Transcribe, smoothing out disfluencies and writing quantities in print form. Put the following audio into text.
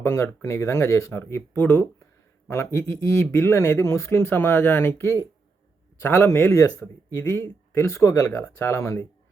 గడుపుకునే విధంగా చేసినారు. ఇప్పుడు మనం ఈ బిల్ అనేది ముస్లిం సమాజానికి చాలా మేలు చేస్తుంది. ఇది తెలుసుకోగలగాల చాలామంది.